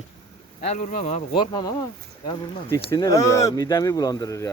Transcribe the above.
El vurmam abi. Korkmam ama el vurmam ya. Tiksinirim ya. Midemi bulandırır ya.